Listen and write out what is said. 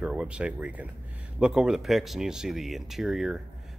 To our website where you can look over the pics and you can see the interior.